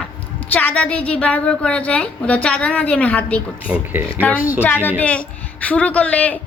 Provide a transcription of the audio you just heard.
চাঁদা দিয়ে যে ব্যবহার করা যায়, ওটা চাঁদা না দিয়ে আমি হাত দিয়ে করছি। কারণ চাঁদা দিয়ে শুরু করলে।